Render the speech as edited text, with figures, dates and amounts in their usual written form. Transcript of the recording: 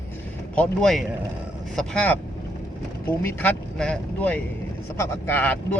เพราะด้วย สภาพ ภูมิทัศน์นะด้วยสภาพอากาศด้ว